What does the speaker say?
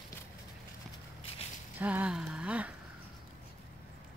자.